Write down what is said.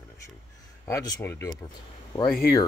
Issue. I just want to do it right here.